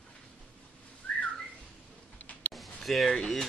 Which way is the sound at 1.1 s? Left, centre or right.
Left.